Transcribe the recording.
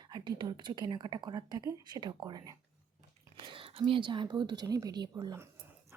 আর যদি তোর কিছু কেনাকাটা করার থাকে সেটাও করে নে। আমি আর জামাইবাবু দুজনেই বেরিয়ে পড়লাম।